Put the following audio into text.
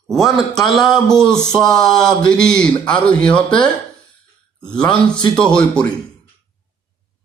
One Kalabu সাগিৰিন, আৰু সিহঁতে লাঞ্ছিত হৈ পৰিল।